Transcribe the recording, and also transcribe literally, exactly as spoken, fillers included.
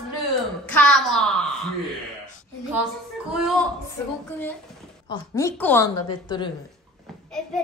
Room, come on。かっこよ。すごくね？あ、にこあんだ、ベッドルーム。え。